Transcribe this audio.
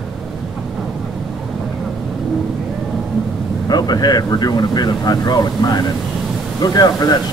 Up ahead, we're doing a bit of hydraulic mining. Look out for that.